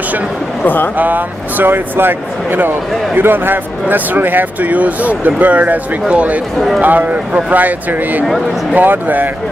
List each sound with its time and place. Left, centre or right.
0.9 s speech: right